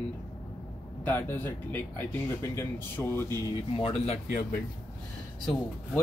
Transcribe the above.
That is it. Like, I think Vipin can show the model that we have built. So what